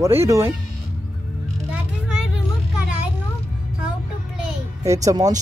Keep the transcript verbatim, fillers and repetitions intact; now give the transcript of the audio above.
What are you doing? That is my remote car. I know how to play. It's a monster.